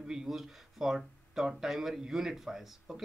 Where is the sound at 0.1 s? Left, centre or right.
Centre.